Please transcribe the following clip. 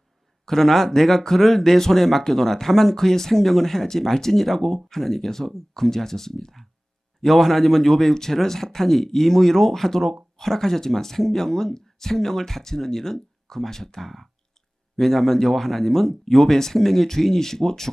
그러나 내가 그를 내 손에 맡겨놓으라. 다만 그의 생명은 해하지 말지니라고 하나님께서 금지하셨습니다. 여호와 하나님은 욥의 육체를 사탄이 임의로 하도록 허락하셨지만 생명을 다치는 일은 금하셨다. 왜냐하면 여호와 하나님은 욥의 생명의 주인이시고